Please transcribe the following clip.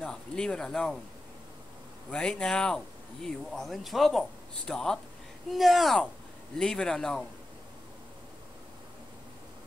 Enough. Leave it alone. Right now, you are in trouble. Stop now. Leave it alone.